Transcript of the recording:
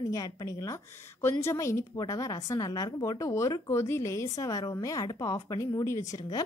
நீங்கள் ஆட் பண்ணிக்கலாம். கொஞ்சமாக இனிப்பு போட்டால் தான் ரசம் நல்லாயிருக்கும். போட்டு ஒரு கொதி லேசாக வரவுமே அடுப்பை ஆஃப் பண்ணி மூடி வச்சுருங்க.